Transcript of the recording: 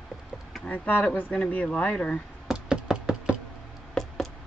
I thought it was going to be lighter.